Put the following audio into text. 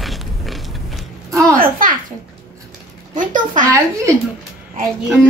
Ó. É fácil. Muito fácil. Ardido. Ardido.